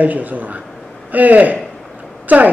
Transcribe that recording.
就是说啊，哎，在。